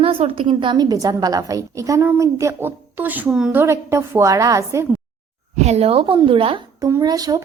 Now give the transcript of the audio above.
চড়তে কিন্তু আমি বেজান বালা পাই। এখানের মধ্যে অত সুন্দর একটা ফোয়ারা আছে। হ্যালো বন্ধুরা, তোমরা সব।